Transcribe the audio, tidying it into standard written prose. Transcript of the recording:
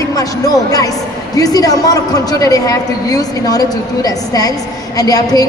Much. No, guys, do you see the amount of control that they have to use in order to do that stance? And they are paying.